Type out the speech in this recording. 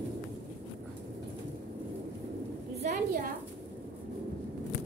Güzel ya.